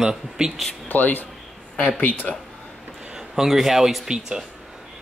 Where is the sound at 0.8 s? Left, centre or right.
Left.